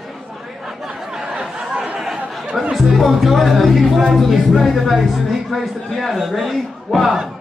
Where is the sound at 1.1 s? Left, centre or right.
Centre.